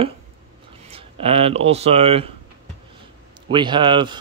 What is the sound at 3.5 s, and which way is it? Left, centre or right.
Speech, centre.